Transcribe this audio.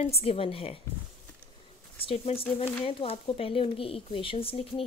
Statements given है तो आपको पहले उनकी इक्वेशंस लिखनी।